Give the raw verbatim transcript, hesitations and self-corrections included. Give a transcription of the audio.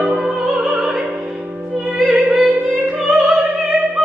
Dimenticar.